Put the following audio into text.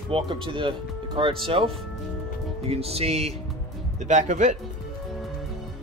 Walk up to the car itself. You can see the back of it.